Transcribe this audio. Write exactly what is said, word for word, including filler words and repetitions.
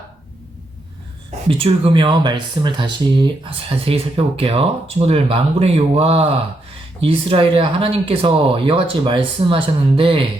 밑줄 그며 말씀을 다시 자세히 살펴볼게요. 친구들, 만군의 여호와 이스라엘의 하나님께서 이와 같이 말씀하셨는데.